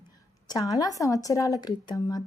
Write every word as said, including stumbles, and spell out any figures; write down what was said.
చాలా సంవత్సరాల క్రితం.